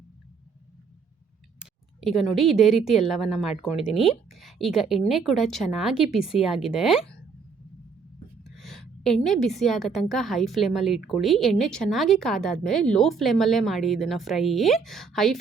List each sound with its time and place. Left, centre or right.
1.5 s a woman's voice: centre
8.4 s a woman's voice: centre